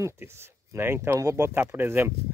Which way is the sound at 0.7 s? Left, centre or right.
Right.